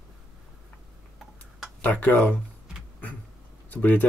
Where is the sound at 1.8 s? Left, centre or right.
Left.